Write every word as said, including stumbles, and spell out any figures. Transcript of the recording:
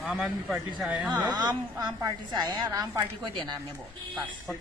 आम आदमी पार्टी से आए हैं। हाँ, आम आम पार्टी से आए हैं और आम पार्टी को देना है हमने वोट बस।